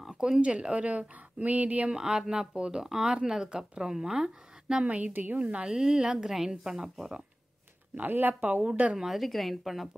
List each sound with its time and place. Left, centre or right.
0.1 s speech: right
1.9 s speech: centre
4.8 s speech: right
5.1 s speech: right
5.4 s speech: right
6.1 s speech: centre
7.9 s speech: right
8.6 s speech: right
8.9 s speech: centre